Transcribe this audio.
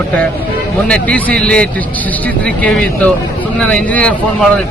ಕೊಟ್ಟೆ. ಮೊನ್ನೆ TC ಇಲ್ಲಿ 63 KV ಇತ್ತು. ಸುಮ್ಮನೆ ಇಂಜಿನಿಯರ್ ಫೋನ್ ಮಾಡೋದು.